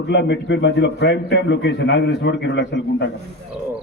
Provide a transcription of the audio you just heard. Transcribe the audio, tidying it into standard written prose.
మెట్టిపేట మధ్యలో prime time location. నాకు తెలిసిన వాడికి 20 లక్షలు గుంటా.